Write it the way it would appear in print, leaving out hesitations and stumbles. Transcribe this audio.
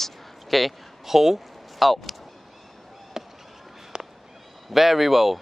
Okay, hold, out. Very well.